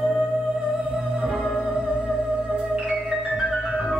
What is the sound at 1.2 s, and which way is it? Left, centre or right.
Music, centre.